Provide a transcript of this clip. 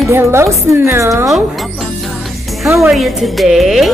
Hello, Snow. How are you today?